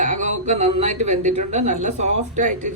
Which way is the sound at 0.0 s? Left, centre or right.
Right.